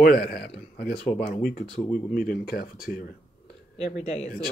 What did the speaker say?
Before that happened, I guess for about a week or two, we would meet in the cafeteria. Every day. And